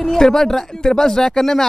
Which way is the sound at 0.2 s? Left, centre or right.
Centre.